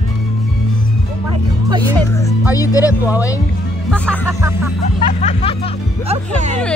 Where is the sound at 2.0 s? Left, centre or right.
Centre.